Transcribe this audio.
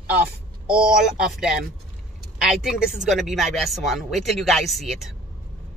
Of all of them. I think this is going to be my best one. Wait till you guys see it.